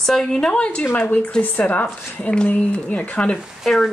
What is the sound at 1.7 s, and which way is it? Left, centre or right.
Speech, left.